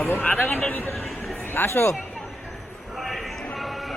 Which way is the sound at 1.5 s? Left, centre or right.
Left.